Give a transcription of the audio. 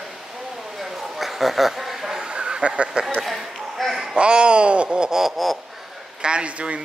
Oh, Connie's doing.